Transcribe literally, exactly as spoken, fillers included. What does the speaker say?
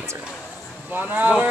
Come on, Robert.